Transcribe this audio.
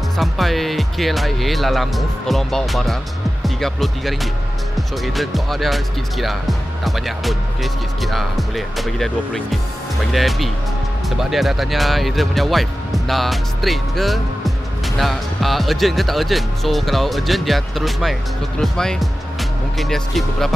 Sampai KLIA Lalamove tolong bawa barang RM33. So Adrian top up dia sikit-sikit lah. Tak banyak pun. Okay, sikit-sikit lah. Boleh. Kita bagi dia RM20. Bagi dia happy. Sebab dia ada tanya Adrian punya wife, nak straight ke, nak urgent ke tak urgent. So kalau urgent dia terus mai. So terus mai, mungkin dia skip beberapa.